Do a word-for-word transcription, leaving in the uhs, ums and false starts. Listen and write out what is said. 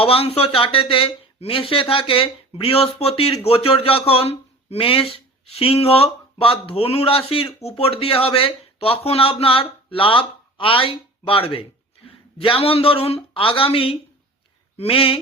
নবাংশ চার্টেতে মেষে থাকে, বৃহস্পতির গোচর যখন মেষ, সিংহ বা ধনু রাশির উপর দিয়ে হবে, তখন আপনার লাভ, আয় বাড়বে। যেমন ধরুন, আগামী মে।